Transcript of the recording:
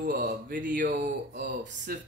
A video of Sif.